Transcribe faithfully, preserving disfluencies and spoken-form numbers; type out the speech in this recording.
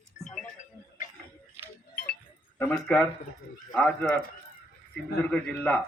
नमस्कार. आज अ, सिंधुदुर्ग जिल्हा.